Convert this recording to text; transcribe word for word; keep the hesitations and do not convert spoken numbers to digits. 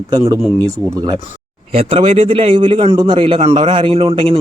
അങ്ങോട്ട് മുങ്ങി സുഹൃത്തുക്കളെ. എത്ര പേര് ഇത് ലൈവിൽ കണ്ടു എന്നറിയില്ല. കണ്ടവരാരെങ്കിലും ഉണ്ടെങ്കിൽ.